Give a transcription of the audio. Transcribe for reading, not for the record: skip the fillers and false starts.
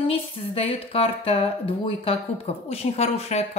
Месяц дает карта «Двойка кубков». Очень хорошая карта.